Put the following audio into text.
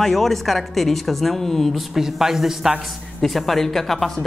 Maiores características, né, um dos principais destaques desse aparelho, que é a capacidade